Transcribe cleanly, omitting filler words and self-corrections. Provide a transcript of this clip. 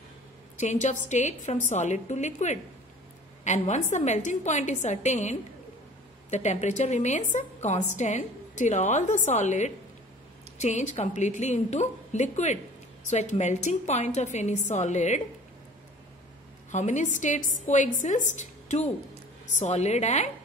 Change of state from solid to liquid. And once the melting point is attained, the temperature remains constant till all the solid change completely into liquid. So at melting point of any solid, how many states coexist? Two, solid and